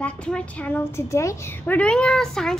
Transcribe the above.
Back to my channel. Today we're doing a science